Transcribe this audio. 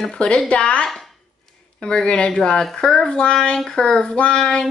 Going to put a dot, and we're going to draw a curved line, curved line,